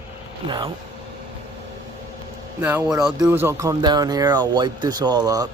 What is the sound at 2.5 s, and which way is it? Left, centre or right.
Speech, centre.